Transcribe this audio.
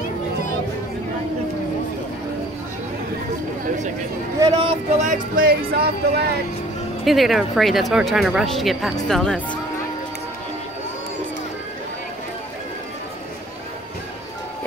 Get off the ledge, please. Off the ledge. I think they're gonna have a parade. That's why we're trying to rush to get past all this.